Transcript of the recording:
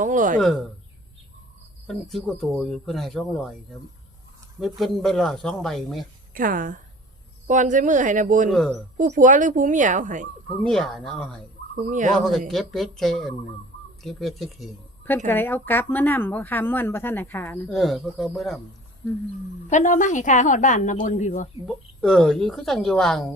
200 เออ มัน 10 กว่าตัวอยู่ เพิ่นให้ 200 ครับ มันเป็นใบร้อยสองใบไหม ค่ะ ป้อนใส่มือให้นะบน เออ ผู้ผัวหรือผู้เมียเอาให้ ผู้เมียนะเอาให้ ผู้เมีย ผัวเพิ่นก็เก็บเป็ดใส่อันนั้น เก็บเป็ดใส่เข่ง เพิ่นก็เลยเอากลับมานำบ่คะ ม่วนบ่ทันได้ฆ่านะ เออ เพิ่นก็เอาเมือนำ เพิ่นเอามาให้ฆ่าฮอดบ้านนะบนพี้บ่ บ่ เออ อยู่คือจั่งอยู่วาง